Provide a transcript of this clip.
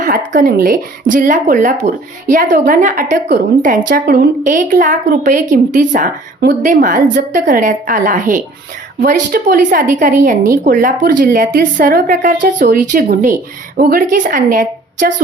हातकणंगले, जिल्हा कोल्हापूर या दोघांना अटक करून त्यांच्याकडून 1 लाख रुपये किमतीचा मुद्देमाल जप्त करण्यात आला आहे. वरिष्ठ पोलीस अधिकारी यांनी कोल्हापूर जिल्ह्यातील सर्व प्रकारच्या चोरीचे गुन्हे उघडकीस आणण्याच्या.